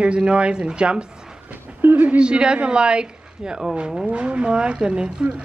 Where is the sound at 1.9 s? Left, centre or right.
Right.